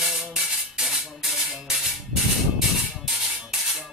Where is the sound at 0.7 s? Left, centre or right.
Centre.